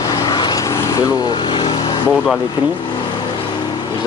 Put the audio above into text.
Pelo Morro do Alecrim.